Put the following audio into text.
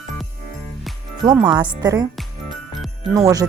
фломастери, ножиці.